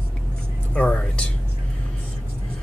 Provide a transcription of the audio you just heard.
Alright.